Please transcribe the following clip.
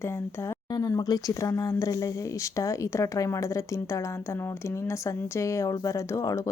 ಅಂತ. ನನ್ನ ಮಗಳಿಗೆ ಚಿತ್ರಾನ್ನ ಅಂದ್ರೆಲ್ಲ ಇಷ್ಟ. ಈ ಥರ ಟ್ರೈ ಮಾಡಿದ್ರೆ ತಿಂತಾಳ ಅಂತ ನೋಡ್ತೀನಿ. ಇನ್ನು ಸಂಜೆ ಅವಳು ಬರೋದು, ಅವಳಿಗೂ.